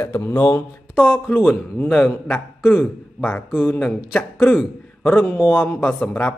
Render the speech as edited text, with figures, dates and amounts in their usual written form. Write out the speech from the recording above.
ទំនងផ្ទាល់ខ្លួននឹងដាក់គ្រឹះ បាទ គឺនឹងចាក់គ្រឹះរឹងមាំ បាទ សម្រាប់។